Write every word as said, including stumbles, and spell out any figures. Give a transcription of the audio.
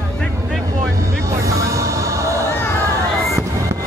Big, big boy, big boy coming.